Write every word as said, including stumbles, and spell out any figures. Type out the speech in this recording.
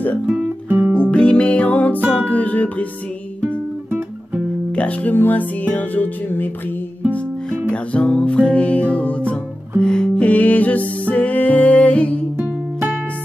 Oublie mes hontes sans que je précise. Cache-le-moi si un jour tu méprises, car j'en ferai autant. Et je sais.